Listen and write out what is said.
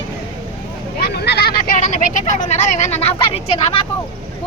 ఏమన్నా ఉన్నదా మాకు? ఏడన్నా పెట్టేటోడు ఉన్నాడా? ఏమన్నా నౌకరు ఇచ్చిండ్రా మాకు?